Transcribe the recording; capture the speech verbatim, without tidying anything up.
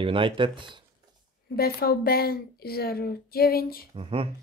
United. B V B zero dziewięć. Mhm.